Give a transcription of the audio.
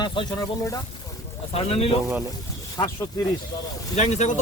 600 বললো এটা সাড়ে নিল। ভালো। 730। জাঙ্গি কত?